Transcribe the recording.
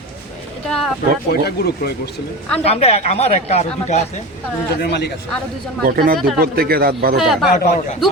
এটা আপনারা কয়টা গরু ক্রয় করছিলেন? আমার একটা, আরো দুটা আছে। দুজনের মালিক আছে। আরো দুজন মালিক আছে, ঘটনা দুপুর থেকে রাত 12টা। হ্যাঁ, 12টা।